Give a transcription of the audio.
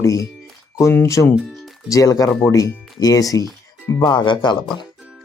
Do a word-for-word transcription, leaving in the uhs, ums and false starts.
కొంచెం జీలకర్ర పొడి వేసి బాగా కలపాలి.